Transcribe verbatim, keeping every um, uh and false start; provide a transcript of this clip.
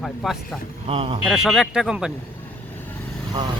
হয় পাঁচটা। হ্যাঁ। এরা সব একটা কোম্পানি। হ্যাঁ।